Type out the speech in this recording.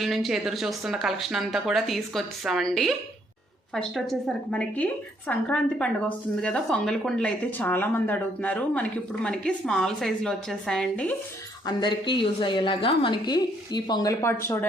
నుంచి ఎదురు చూస్తున్న కలెక్షన్ అంతా కూడా తీసుకొచ్చేసామండి. ఫస్ట్ వచ్చేసరికి మనకి సంక్రాంతి పండుగ వస్తుంది కదా, పొంగల్ కుండలు అయితే చాలామంది అడుగుతున్నారు. మనకి ఇప్పుడు మనకి స్మాల్ సైజులో వచ్చేసాయండి. అందరికీ యూజ్ అయ్యేలాగా మనకి ఈ పొంగల్ పాటు చూడండి.